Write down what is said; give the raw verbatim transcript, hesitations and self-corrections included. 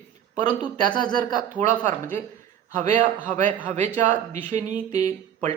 परंतु त्याचा जर का थोडाफार म्हणजे हवे हवे हवेच्या दिशेने ते पलटी.